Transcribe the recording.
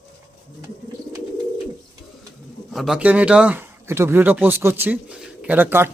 আর বাকি আমি এটা একটু ভিডিওটা পোস্ট করছি, এটা কাট।